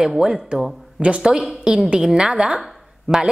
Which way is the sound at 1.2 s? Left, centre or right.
Centre.